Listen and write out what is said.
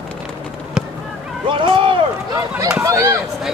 Run hard! Come on, stay in, stay.